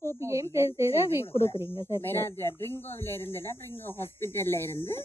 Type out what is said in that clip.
கோப்பியையும் செய்து செய்து கொடுக்குறீங்க. சரி. ட்ரிங்கோவில இருந்துன்னா ட்ரிங்கோ ஹாஸ்பிட்டல்ல இருந்து.